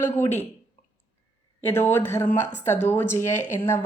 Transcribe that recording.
കൂടി യഥോ ധർമ്മ സ്തതോ ജയ എന്ന.